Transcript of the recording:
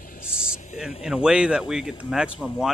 In a way that we get the maximum watch.